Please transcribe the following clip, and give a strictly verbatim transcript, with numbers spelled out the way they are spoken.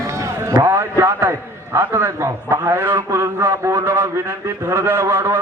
भाव आहेत, आत आहेत, आतच आहेत भाऊ. बाहेरून कोण बोललो का विनंती, धडधड वाढवा.